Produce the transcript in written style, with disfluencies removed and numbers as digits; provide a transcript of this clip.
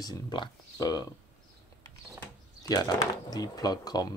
In black, but yeah, the plug comes.